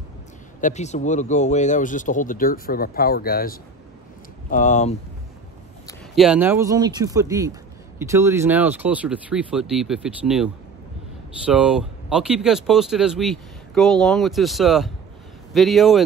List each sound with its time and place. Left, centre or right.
0.6 s speech: left
6.1 s speech: centre